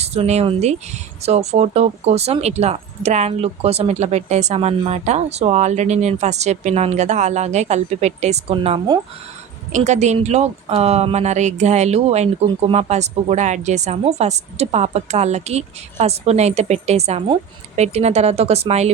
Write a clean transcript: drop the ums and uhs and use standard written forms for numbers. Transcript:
ఉంది. So photo కోసం ఇట్లా గ్రాండ్ లుక్ కోసం ఇట్లా పెట్టేసామన్నమాట. సో ఆల్రెడీ నేను ఫస్ట్ చెప్పినాను కదా, అలాగే కలిపి పెట్టేసుకున్నాము. ఇంకా దీంట్లో మన రేగ్గాయలు అండ్ కుంకుమ పసుపు కూడా యాడ్ చేసాము. ఫస్ట్ పాప కాళ్ళకి పసుపునైతే పెట్టేసాము. పెట్టిన తర్వాత ఒక స్మైల్.